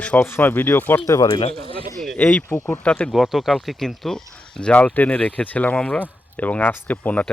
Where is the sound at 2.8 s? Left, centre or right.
Left.